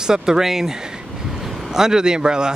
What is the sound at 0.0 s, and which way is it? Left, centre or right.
Speech, centre.